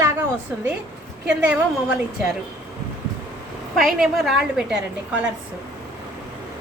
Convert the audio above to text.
లాగా వస్తుంది. కింద ఏమో మువ్వలు ఇచ్చారు, పైన ఏమో రాళ్ళు పెట్టారండి కలర్స్.